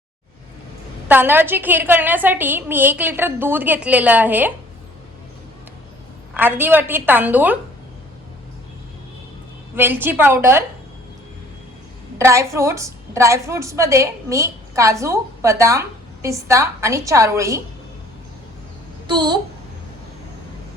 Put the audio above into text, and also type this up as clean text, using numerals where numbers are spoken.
तांदळाची खीर करण्यासाठी मी 1 लिटर दूध घेतलेलं आहे, अर्धी वाटी तांदूळ, वेलची powder, dry fruits. ड्रायफ्रूट्समध्ये मी काजू, बदाम, पिस्ता आणि चारोळी, तूप.